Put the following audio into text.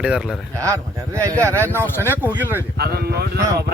ಮಾಡಿದಾರಲ್ಲ ರೀ. ಯಾರು ಮಾಡ್ಯಾರ ಅಲ್ಲಿ? ಯಾರ ನಾವು ಸನಿಯಕ್ಕೆ ಹೋಗಿಲ್ಲ ಇಲ್ಲಿ. ಅದನ್ನ ನೋಡಿದ್ರೆ.